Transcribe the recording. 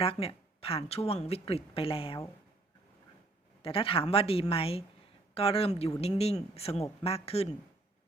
รักเนี่ยผ่านช่วงวิกฤตไปแล้ว แต่ถ้าถามว่าดีไหม ก็เริ่มอยู่นิ่งๆ สงบมากขึ้น